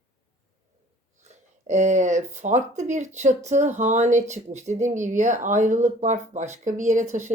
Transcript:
Farklı bir çatı hane çıkmış. Dediğim gibi ya ayrılık var, başka bir yere taşınma.